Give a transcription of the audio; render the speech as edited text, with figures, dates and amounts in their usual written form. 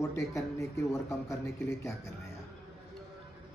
Overtake करने के, overcome करने के लिए क्या कर रहे हैं आप?